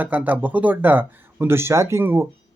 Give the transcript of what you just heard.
ಬಹುದೊಡ್ಡ ಒಂದು ಶಾಕಿಂಗ್.